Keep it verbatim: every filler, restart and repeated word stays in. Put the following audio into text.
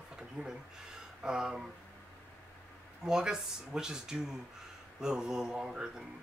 Fucking human. Um, well, I guess witches do live a little longer than